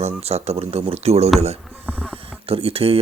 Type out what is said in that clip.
आतापर्यंत मृत्यू ओढवलेला आहे. तर इथे.